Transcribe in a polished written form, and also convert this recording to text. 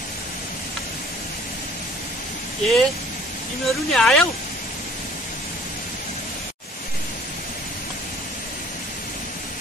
ए तिमीहरू नि आयौ?